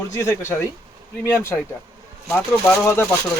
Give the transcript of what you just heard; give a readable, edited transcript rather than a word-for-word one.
Gorgeous একটা sari, premium শাড়িটা মাত্র 12,500 টাকা।